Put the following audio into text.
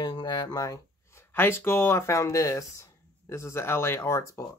At my high school, I found this. This is a LA Arts book.